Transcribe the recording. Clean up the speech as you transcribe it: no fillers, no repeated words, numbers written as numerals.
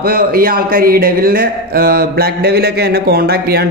അപ്പോൾ ഈ ആൾക്കാർ ഈ ഡെവിലിന്റെ ബ്ലാക്ക് ഡെവിലൊക്കെ എന്നെ കോൺടാക്ട് ചെയ്യാൻ.